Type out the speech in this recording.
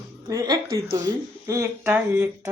এই একটাই তো, এই একটা, এই একটা।